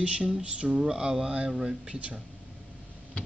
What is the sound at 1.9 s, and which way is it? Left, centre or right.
Speech, right.